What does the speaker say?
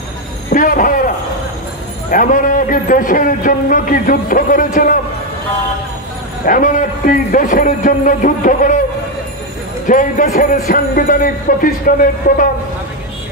প্রিয় ভাইরা, এমন এক দেশের জন্য কি যুদ্ধ করেছিলাম, এমন একটি দেশের জন্য যুদ্ধ করে যেই দেশের সাংবিধানিক প্রতিষ্ঠানের প্রধান।